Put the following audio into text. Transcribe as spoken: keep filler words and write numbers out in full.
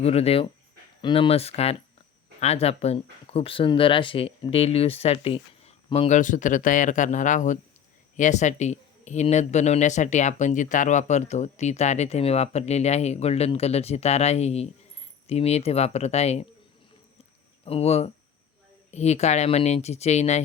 गुरुदेव नमस्कार. आज आपण खूप सुंदर असे डेली यूजसाठी मंगळसूत्र तयार करणार आहोत. यासाठी ही नथ बनवण्यासाठी आपण जी तार वापरतो ती तार येथे मी वापरलेली आहे. गोल्डन कलरची तार आहे ही, ती मी येथे वापरत आहे व ही काळ्या मण्यांची चैन आहे.